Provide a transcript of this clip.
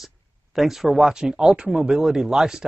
Thanks for watching Ultramobility Lifestyle.